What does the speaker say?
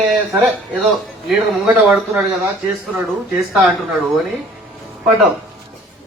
సరే ఏదో లీడర్ ముంగట పడుతున్నాడు కదా, చేస్తున్నాడు, చేస్తా అంటున్నాడు అని పడ్డాం.